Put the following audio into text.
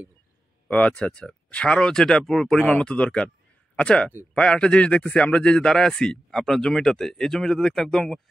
ও আচ্ছা আচ্ছা, সারও যেটা পরিমাণ মতো দরকার। আচ্ছা ভাই, আরেকটা জিনিস দেখতেছি, আমরা যে দাঁড়ায় আছি আপনার জমিটাতে, এই জমিটাতে দেখতে একদম।